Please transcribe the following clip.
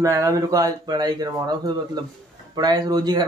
आएगा मेरे को आज पढ़ाई करवा रहा हूँ, मतलब पढ़ाई रोज ही।